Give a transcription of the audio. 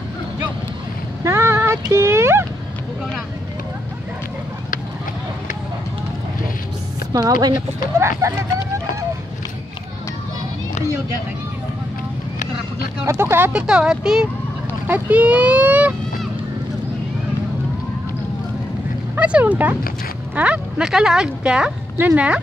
Na, ate. Mga way na po. Ato ka ate ka, ate. Ate. Asa man ka? Ha? Nakalaag ka? Nana?